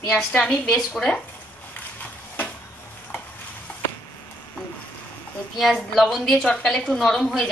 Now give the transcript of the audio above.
পেঁয়াজটা আমি বেশ করে, পেঁয়াজ লবণ দিয়ে চটকালে একটু নরম হয়ে যায়।